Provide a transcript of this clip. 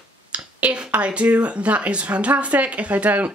If I do, that is fantastic. If I don't,